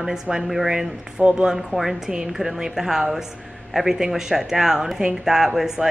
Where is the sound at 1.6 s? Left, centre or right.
Centre.